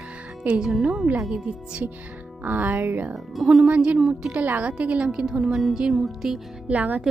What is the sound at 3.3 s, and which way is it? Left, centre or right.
Music, centre.